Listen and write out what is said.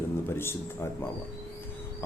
പരിശുദ്ധാത്മാവാണ്.